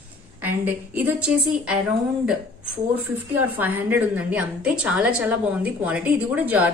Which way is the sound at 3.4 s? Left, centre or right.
Centre.